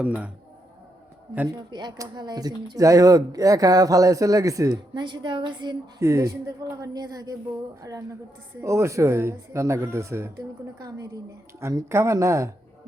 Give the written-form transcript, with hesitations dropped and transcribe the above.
না। সব একা ফেলাই তুমি। আচ্ছা, যাই হোক, একা ফালাই চলে গেছি। মানুষে দেওয়া গেছেন। কি? বেশ সুন্দর পোলাপান নিয়ে থাকে, বউ আর রান্না করতেছে। অবশ্যই রান্না করতেছে। তুমি কোনো কামেরই না। আমি কামে না।